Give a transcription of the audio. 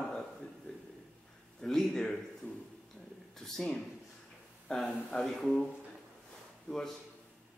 The leader to sing, and Abihu, he was.